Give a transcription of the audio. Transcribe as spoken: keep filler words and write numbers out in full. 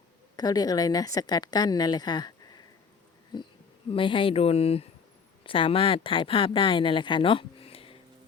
เขาเรียกอะไรนะ สกัดกั้นนั่นแหละค่ะ ไม่ให้โดรน สามารถถ่ายภาพได้นั่นแหละค่ะเนาะ